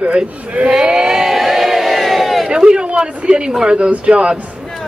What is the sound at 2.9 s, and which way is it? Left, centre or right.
Speech, right.